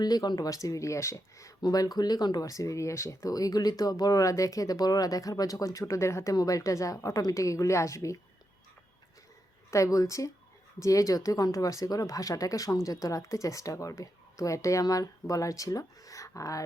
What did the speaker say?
খুললেই কন্ট্রোভার্সি বেরিয়ে আসে, মোবাইল খুললেই কন্ট্রোভার্সি বেরিয়ে আসে। তো এগুলি তো বড়রা দেখে, তো বড়রা দেখার পর যখন ছোটোদের হাতে মোবাইলটা যায়, অটোমেটিক এগুলি আসবেই। তাই বলছি, যে যতই কন্ট্রোভার্সি করো, ভাষাটাকে সংযত রাখতে চেষ্টা করবে। তো এটাই আমার বলার ছিল। আর।